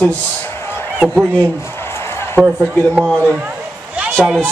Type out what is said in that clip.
For bringing Perfect in the Morning, Chalice.